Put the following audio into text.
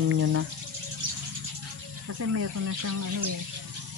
Nyo na. Kasi meron na siyang ano eh.